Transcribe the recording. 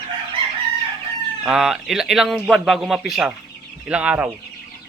Ilang buwan bago mapisa? Ilang araw?